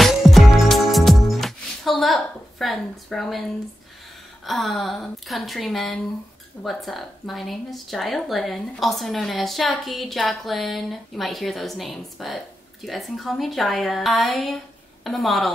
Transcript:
Hello, friends, Romans, countrymen, what's up? My name is Jaiya Lynn, also known as Jackie, Jacqueline. You might hear those names, but you guys can call me Jaiya. I am a model.